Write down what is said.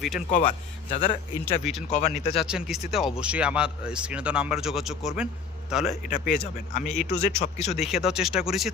V10 cover. যাদের Intra V10 cover নিতে চাচ্ছেন কিস্তিতে, অবশ্যই আমার স্ক্রিনে দেওয়া নাম্বারে যোগাযোগ করবেন, তাহলে এটা পেয়ে যাবেন। আমি A to Z সব কিছু দেখিয়ে দেওয়ার চেষ্টা করেছি।